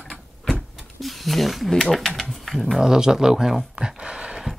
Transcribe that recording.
Gently, oh, didn't realize I was that low, hang on.